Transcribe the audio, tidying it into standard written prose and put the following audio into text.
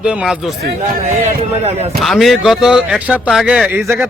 মাছ ধরছি। আমি গত এক সপ্তাহ আগে এই জায়গা।